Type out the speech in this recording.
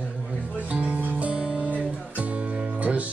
Chris.